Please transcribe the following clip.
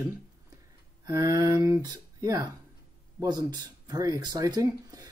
And yeah, wasn't very exciting.